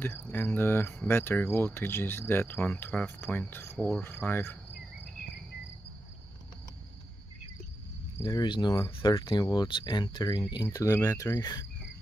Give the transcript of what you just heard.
And the battery voltage is that one, 12.45. There is no 13 volts entering into the battery.